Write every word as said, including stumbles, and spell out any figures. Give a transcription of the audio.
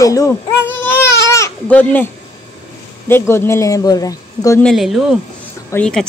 ले लूँ गोद में, देख गोद में लेने बोल रहा है, गोद में ले लूँ। और ये।